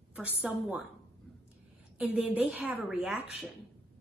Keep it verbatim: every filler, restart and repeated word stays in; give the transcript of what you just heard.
for someone, and then they have a reaction.